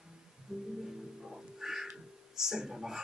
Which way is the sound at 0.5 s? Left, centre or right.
Centre.